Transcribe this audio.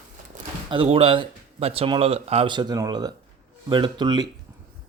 അതുകൂടാതെ പച്ചമുളക് ആവശ്യത്തിനുള്ളത്, വെളുത്തുള്ളി.